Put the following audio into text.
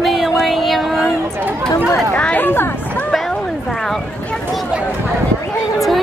And look, guys, Belle is out.